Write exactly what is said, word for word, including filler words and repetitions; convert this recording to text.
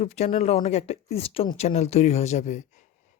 চ্যানেলটা অনেক একটা স্ট্রং চ্যানেল তৈরি হয়ে যাবে।